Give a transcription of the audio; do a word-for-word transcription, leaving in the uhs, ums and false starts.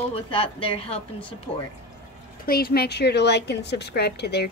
Without their help and support. Please make sure to like and subscribe to their